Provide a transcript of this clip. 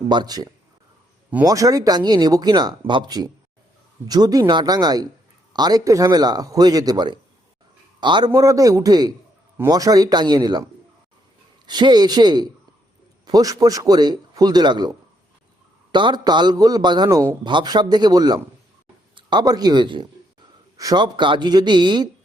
বাড়ছে। মশারি টাঙিয়ে নেব কি না ভাবছি। যদি না টাঙাই আরেকটা ঝামেলা হয়ে যেতে পারে। আড়মোড়াতে উঠে মশারি টাঙিয়ে নিলাম। সে এসে ফোঁস করে ফুলতে লাগলো। তার তালগোল বাঁধানো ভাবসাব দেখে বললাম, আবার কি হয়েছে? সব কাজই যদি